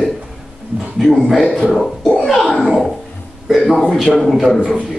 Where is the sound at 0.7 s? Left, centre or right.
Centre.